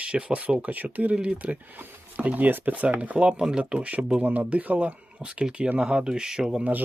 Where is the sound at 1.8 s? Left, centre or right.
Right.